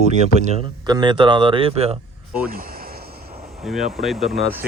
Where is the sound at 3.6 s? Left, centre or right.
Centre.